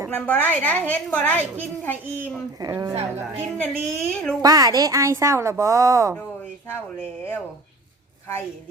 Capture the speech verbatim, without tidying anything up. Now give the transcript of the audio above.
นั่นบ่ได้นะเห็นบ่ได้กินให้อิ่ม เออ กินน่ะลีลูก ป้าได้อายเศร้าละบ่ โดยเศร้าแล้วไข่.